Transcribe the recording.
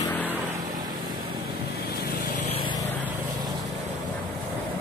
(no speech)